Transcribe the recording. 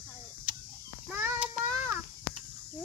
Mama.